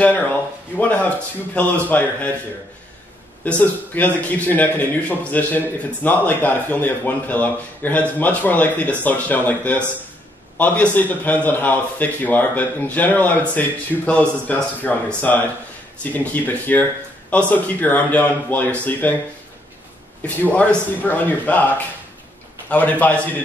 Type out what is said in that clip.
General, you want to have two pillows by your head here. This is because it keeps your neck in a neutral position. If it's not like that, if you only have one pillow, your head's much more likely to slouch down like this. Obviously, it depends on how thick you are, but in general, I would say two pillows is best if you're on your side, so you can keep it here. Also, keep your arm down while you're sleeping. If you are a sleeper on your back, I would advise you to